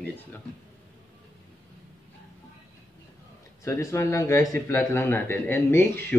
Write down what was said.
Minutes, no? So this one lang guys, i-flat lang natin and make sure